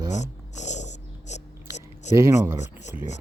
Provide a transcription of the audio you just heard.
Rehin olarak tutuluyor.